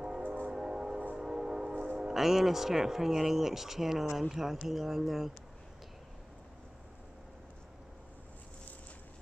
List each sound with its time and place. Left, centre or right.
0.2 s train: right
0.5 s train: centre
2.0 s speech: centre